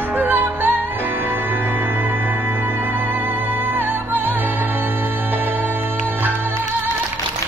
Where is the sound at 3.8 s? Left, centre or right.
Right.